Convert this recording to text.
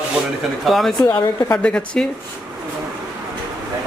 বলেন এখানে। তো আমি একটু আরো একটা খাট দেখাচ্ছি।